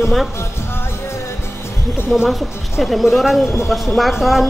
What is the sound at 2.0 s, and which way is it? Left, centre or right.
Speech, left.